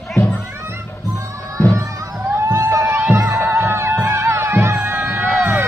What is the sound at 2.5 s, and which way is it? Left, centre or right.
Crowd, right.